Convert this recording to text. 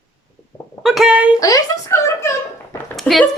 Okej. Ale ja jestem skorpion! Więc